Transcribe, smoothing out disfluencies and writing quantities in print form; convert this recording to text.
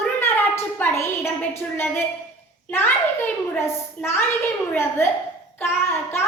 பொருநராற்றுப்படையில் இடம்பெற்றுள்ளது. நாழிகை முழவு.